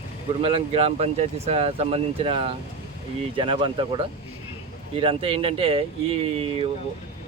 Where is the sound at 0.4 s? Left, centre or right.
Right.